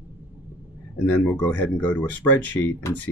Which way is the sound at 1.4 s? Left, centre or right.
Left.